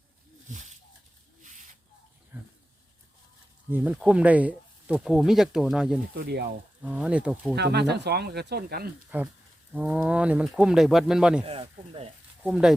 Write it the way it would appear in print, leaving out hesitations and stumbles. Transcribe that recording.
ครับนี่มันคุ้มได้ตัวผู้มีจักตัวน้อยอยู่นี่ ตัวเดียว อ๋อนี่ตัวผู้ ถ้ามา ตัวนี้เนาะ ทั้งสองมันก็ส้นกัน ครับอ๋อนี่มันคุ้มได้เบิดแม่นบ่นี่ เออคุ้มได้ คุ้มได้